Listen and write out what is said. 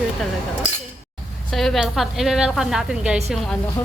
Talaga. Okay. So, i-welcome natin guys yung ano,